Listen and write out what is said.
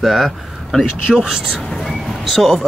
There, and it's just sort of